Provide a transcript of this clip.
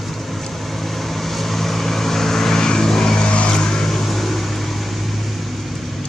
(no speech)